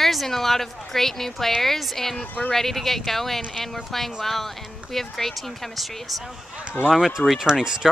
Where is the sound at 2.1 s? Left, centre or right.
Left.